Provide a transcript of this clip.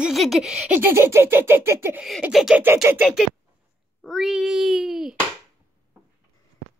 Ree.